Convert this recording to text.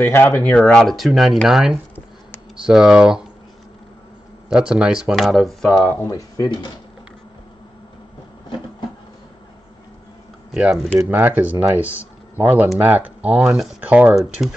They have in here are out of 299. So that's a nice one out of only 50. Yeah, dude, Mack is nice. Marlon Mack on card, 2